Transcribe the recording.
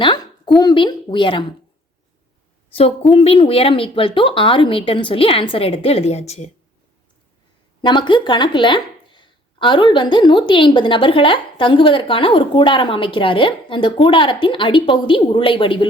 கூம்பின் உயரம். ஸோ கூம்பின் உயரம் ஈக்குவல் டு 6 மீட்டர்னு சொல்லி ஆன்சர் எடுத்து எழுதியாச்சு. நமக்கு கணக்கில் அருள் வந்து 150 நபர்களை தங்குவதற்கான ஒரு கூடாரம் அமைக்கிறாரு. அந்த கூடாரத்தின் அடிப்பகுதி உருளை வடிவில்.